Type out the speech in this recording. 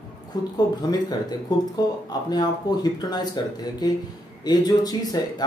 खुद को भ्रमित करते हैं, खुद को अपने आप को हिप्नोटाइज करते हैं कि ये जो चीज़ है।